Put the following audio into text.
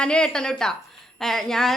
ഏട്ടനും കേട്ടാ. ഞാൻ.